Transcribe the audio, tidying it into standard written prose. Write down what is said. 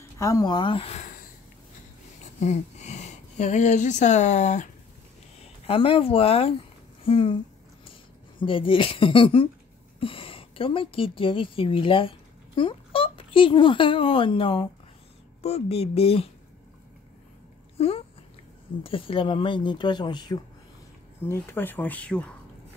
À moi. Ils réagissent à ma voix. Daddy. Comment il est celui-là? Oh, excuse-moi. Oh non. Beau bébé. Ça, c'est la maman, il nettoie son chiot. Il nettoie son chiot.